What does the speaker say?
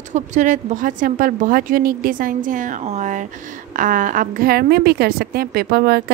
खूबसूरत, बहुत सिंपल, बहुत यूनिक डिज़ाइंस हैं और आप घर में भी कर सकते हैं। Paper work.